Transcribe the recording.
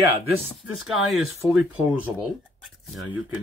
Yeah, this guy is fully posable. You know, you can